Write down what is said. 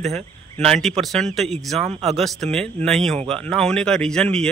है 90% एग्ज़ाम अगस्त में नहीं होगा। ना होने का रीज़न भी है।